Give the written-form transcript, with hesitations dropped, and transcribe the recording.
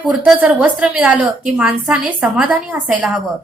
पुरतं जर वस्त्र मिळालं की माणसाने समाधानी असायला हवं.